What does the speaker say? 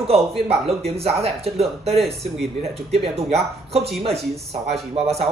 Nhu cầu phiên bản lông tiếng giá rẻ chất lượng TD C1000 liên hệ trực tiếp em Tùng nhá. 0979 629 336.